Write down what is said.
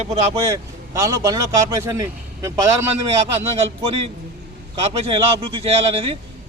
రేపు రాబోయే కాలంలో బండ్ల కార్పొరేషన్ని మేము 16 మంది కాక అందరం కలుపుకొని కార్పొరేషన్ ఎలా అభివృద్ధి చేయాలనేది.